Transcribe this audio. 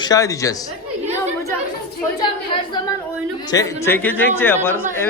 İfşa edeceğiz. Biliyorum hocam. Hocam her zaman oyunu Teke tekçe yaparız. Evet.